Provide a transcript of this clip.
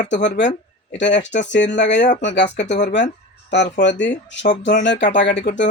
কাটতে পারবেন। এটা এক্সট্রা চেন লাগাইয়া আপনার গাছ কাটতে পারবেন। তারপরে দিয়ে সব ধরনের কাটাকাটি করতে।